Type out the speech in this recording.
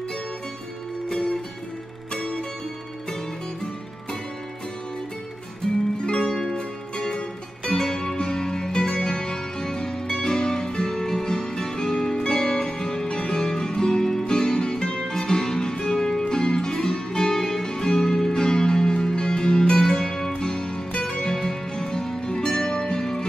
(no speech)